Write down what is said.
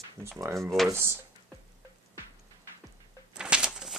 Here's my invoice.